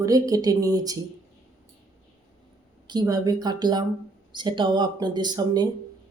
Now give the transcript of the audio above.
করে কেটে নিয়েছি। কিভাবে কাটলাম সেটাও আপনাদের সামনে।